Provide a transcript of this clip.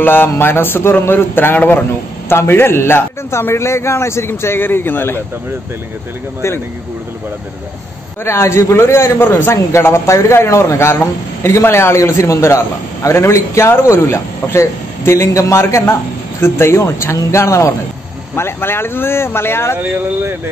മനസ്സ് തുറന്നൊരു ഉത്തരം അങ്ങോട്ട് പറഞ്ഞു, തമിഴല്ല, തമിഴിലേക്കാണ് ശരിക്കും ചേക്കേറിയിരിക്കുന്നത് അല്ലേ? തമിഴ്, തെലുങ്ക്, തെലുങ്ക് കൂടുതൽ പടം തരുന്നത്. രാജീവ് പിള്ള ഒരു കാര്യം പറഞ്ഞു, സങ്കടവത്തായ ഒരു കാര്യമാണ് പറഞ്ഞത്. കാരണം എനിക്ക് മലയാളികൾ സിനിമ ഒന്നും തരാറില്ല, അവരെന്നെ വിളിക്കാറ് പോലുമില്ല. പക്ഷെ തെലുങ്കന്മാർക്ക് എന്നാ ഹൃദയമാണ്, ചങ്കാണെന്നാണ് പറഞ്ഞത്. മലയാളത്തിൽ നിന്ന് മലയാളികളിൽ.